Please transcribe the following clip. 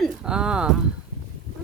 อ๋อ